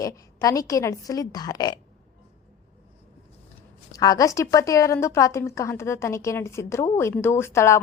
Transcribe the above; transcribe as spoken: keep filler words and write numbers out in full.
ತನಿಖೆ ನಡೆಸಲಿದ್ದಾರೆ. ಆಗಸ್ಟ್ ಇಪ್ಪತ್ತೇಳರಂದು ಪ್ರಾಥಮಿಕ ಹಂತದ ತನಿಖೆ ನಡೆಸಿದ್ದರು. ಇಂದು ಸ್ಥಳ.